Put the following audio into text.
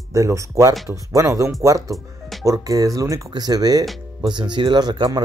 de los cuartos. Bueno, de un cuarto, porque es lo único que se ve, pues en sí de las recámaras.